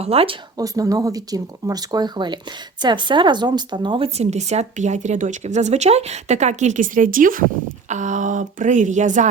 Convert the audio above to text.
Гладь основного відтінку морської хвилі. Це все разом становить 75 рядочків. Зазвичай така кількість рядів при в'язанні.